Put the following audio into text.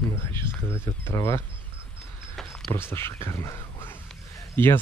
Ну, хочу сказать, вот трава просто шикарна. Я